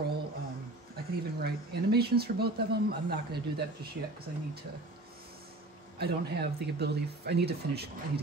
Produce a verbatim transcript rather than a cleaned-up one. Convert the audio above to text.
Um, I could even write animations for both of them. I'm not gonna do that just yet because I need to, I don't have the ability, I need to finish, I need to